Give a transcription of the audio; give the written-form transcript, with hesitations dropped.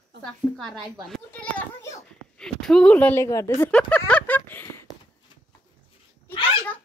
Subscribe भन्नु। ठुलोले गर्दैछ।